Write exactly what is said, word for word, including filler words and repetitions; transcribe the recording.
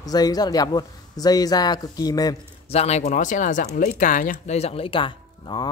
Dây rất là đẹp luôn, dây da cực kỳ mềm. Dạng này của nó sẽ là dạng lẫy cài nhá, đây dạng lẫy cài. Đó.